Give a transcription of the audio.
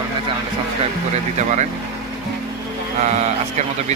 চ্যানেলটা সাবস্ক্রাইব করে দিতে পারেন। আজকের মতো।